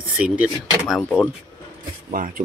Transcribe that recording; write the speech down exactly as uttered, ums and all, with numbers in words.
ស៊ីនទៀតណាបងប្អូនបាទ។